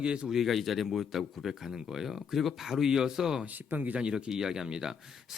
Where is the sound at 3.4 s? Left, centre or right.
Right.